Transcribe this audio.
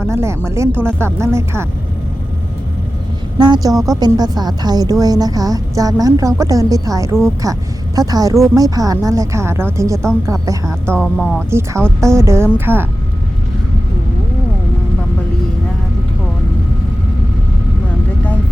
นั่นแหละเหมือนเล่นโทรศัพท์นั่นเลยค่ะ หน้าจอก็เป็นภาษาไทยด้วยนะคะ จากนั้นเราก็เดินไปถ่ายรูปค่ะ ถ้าถ่ายรูปไม่ผ่านนั่นแหละค่ะ เราถึงจะต้องกลับไปหาตอมอที่เคาน์เตอร์เดิมค่ะ โอ้เมืองบัมบารีนะคะทุกคน เมืองใกล้ๆ